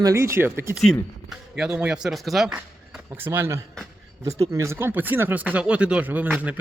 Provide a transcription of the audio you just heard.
Наличие, такі ціни. Я думаю, я все розказав максимально доступним язиком. По цінах розказав. От і дуже, ви мене ж не.